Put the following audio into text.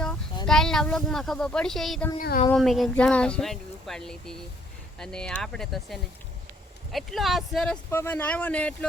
કાલના વ્લોગમાં ખબર પડશે એ તમને. મમ્મી કંઈક જણાવશે. માંડવી ઉપાડી લીધી અને આપણે તો છે ને એટલો આ સરસ પવન આવ્યો ને એટલો.